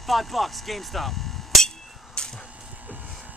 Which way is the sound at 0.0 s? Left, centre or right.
Centre.